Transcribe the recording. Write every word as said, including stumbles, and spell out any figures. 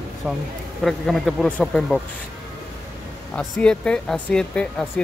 Son prácticamente puros open box. A siete, a siete, a siete.